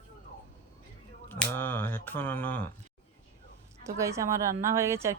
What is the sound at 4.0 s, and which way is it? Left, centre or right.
Speech, centre.